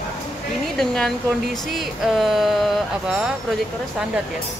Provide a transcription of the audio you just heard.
Ini dengan kondisi proyektornya standar ya.